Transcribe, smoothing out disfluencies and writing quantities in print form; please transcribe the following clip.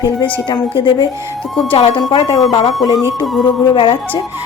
ফেলবে, সেটা মুখে দেবে, তো খুব জ্বালাতন করে। তাই ওর বাবা কোলে নিয়ে একটু ঘুরে ঘুরে বেড়াচ্ছে।